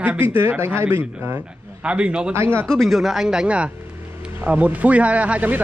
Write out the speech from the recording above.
Kinh tế đánh hai bình. Đấy. Hai bình nó vẫn anh cứ bình thường là anh đánh là một phui 200 lít.